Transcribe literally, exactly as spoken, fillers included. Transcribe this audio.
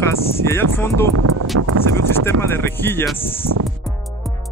Y allá al fondo se ve un sistema de rejillas.